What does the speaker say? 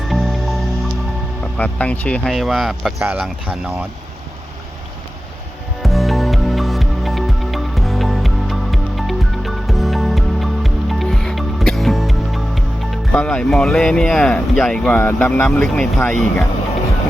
ป๊าป๊าตั้งชื่อให้ว่าปะการังธานอส ปลาไหลมอลเล่เนี่ยใหญ่กว่าดำน้ำลึกในไทยอีกอ่ะ